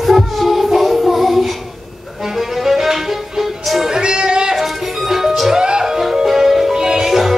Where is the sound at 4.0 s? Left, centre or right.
Right.